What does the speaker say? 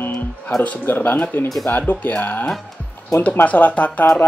Harus seger banget ini, kita aduk ya. Untuk masalah takaran.